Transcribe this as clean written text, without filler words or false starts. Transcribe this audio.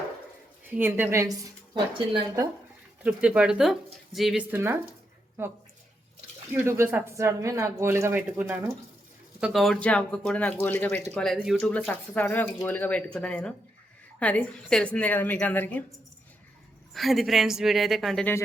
ఇంతే ఫ్రెండ్స్, వచ్చిందంతా తృప్తి పడుతూ జీవిస్తున్నా. యూట్యూబ్లో సక్సెస్ అవడమే నా గోల్గా పెట్టుకున్నాను. ఒక గౌడ్ జాబ్కు కూడా నా గోల్గా పెట్టుకోలేదు. యూట్యూబ్లో సక్సెస్ అవడమే ఒక గోల్గా పెట్టుకున్నాను నేను. అది తెలిసిందే కదా మీకు అందరికీ. అది ఫ్రెండ్స్, వీడియో అయితే కంటిన్యూ.